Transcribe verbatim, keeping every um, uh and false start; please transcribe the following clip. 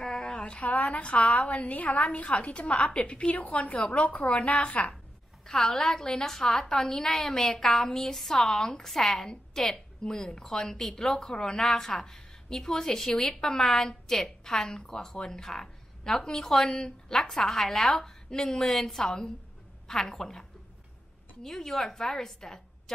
ทาร่านะคะ วันนี้ทาร่ามีข่าวที่จะมาอัปเดตพี่ๆทุกคนเกี่ยวกับโรคโคโรนาค่ะ ข่าวแรกเลยนะคะ ตอนนี้ในอเมริกามี สองแสนเจ็ดหมื่น คนติดโรคโคโรนาค่ะ มีผู้เสียชีวิตประมาณ เจ็ดพัน กว่าคนค่ะ แล้วมีคนรักษาหายแล้ว หมื่นสองพัน คนค่ะ New York virus death.